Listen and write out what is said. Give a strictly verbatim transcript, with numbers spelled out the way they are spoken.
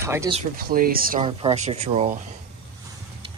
I just replaced our Pressuretrol.